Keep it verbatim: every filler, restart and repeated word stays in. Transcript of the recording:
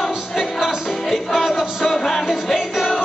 De klas, ik wou toch zo graag eens weten.